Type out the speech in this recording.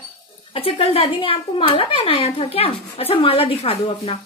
अच्छा, कल दादी ने आपको माला पहनाया था क्या? अच्छा, माला दिखा दो अपना।